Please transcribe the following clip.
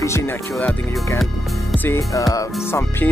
Fishing. Actually, I think you can see some.